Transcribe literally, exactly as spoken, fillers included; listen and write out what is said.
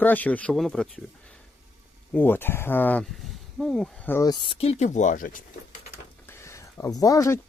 Краще, що воно працює. От. А, ну, е, скільки важить? Важить.